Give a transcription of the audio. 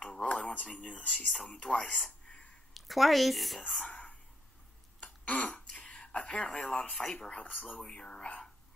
Really wants me to do this. She's told me twice. Twice. Do this. Apparently, a lot of fiber helps lower your.